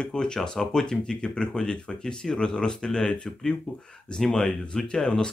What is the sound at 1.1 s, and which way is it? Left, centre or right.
A man's voice, left.